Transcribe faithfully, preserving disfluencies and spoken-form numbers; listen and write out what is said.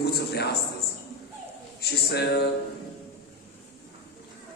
De astăzi și să